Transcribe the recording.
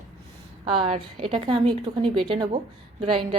আর এটাকে আমি একটুখানি বেটে নেব গ্রাইন্ডার।